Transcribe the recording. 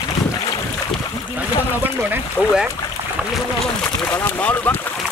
ලබන්න ඕනේ. ඔව් ඈ. මේ බලන්න මාළු බං.